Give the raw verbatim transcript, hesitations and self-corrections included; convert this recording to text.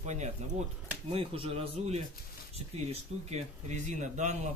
Понятно. Вот мы их уже разули. Четыре штуки. Резина Dunlop.